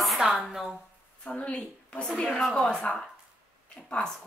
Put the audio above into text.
Stanno? Stanno lì. Posso dire una cosa? È Pasqua.